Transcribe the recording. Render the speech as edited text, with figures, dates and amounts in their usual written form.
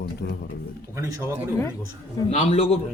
ওখানে সভা করে ওখানে ঘোষণা। নাম লোগো।